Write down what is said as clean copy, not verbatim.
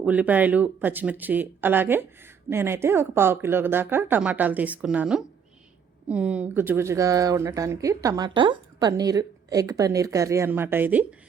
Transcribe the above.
ఉల్లిపాయలు, పచ్చిమిర్చి, అలాగే నేనైతే ఒక పావు కిలో దాకా టమాటాలు తీసుకున్నాను. గుజ్జు గుజ్జుగా ఉండటానికి టమాటా పన్నీర్, ఎగ్ పన్నీర్ కర్రీ అనమాట ఇది.